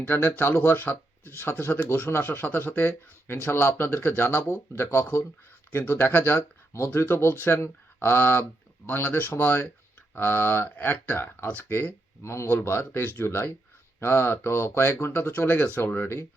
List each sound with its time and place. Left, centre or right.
0.1 s speech: left
2.4 s speech: left
4.8 s speech: left
5.9 s speech: left
10.8 s speech: left
11.1 s speech: left
12.2 s speech: left
12.8 s speech: left